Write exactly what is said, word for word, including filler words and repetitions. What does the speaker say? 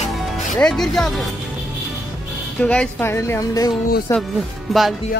ए गिर जाओगे। तो गाइस फाइनली हमने वो सब बाल दिया।